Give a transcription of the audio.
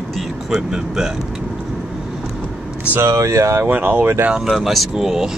The equipment back. So yeah, I went all the way down to my school.